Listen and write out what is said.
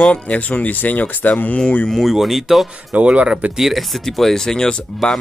Es un diseño que está muy muy bonito. Lo vuelvo a repetir, este tipo de diseños va